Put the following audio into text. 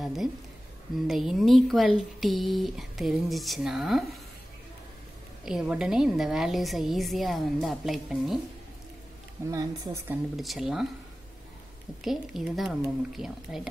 அது இந்த இன்இக்வாலிட்டி தெரிஞ்சிச்சுன்னா உடனே இந்த வேல்யூஸை ஈஸியாக வந்து அப்ளை பண்ணி நம்ம ஆன்சர்ஸ் கண்டுபிடிச்சிடலாம். ஓகே, இதுதான் ரொம்ப முக்கியம், ரைட்?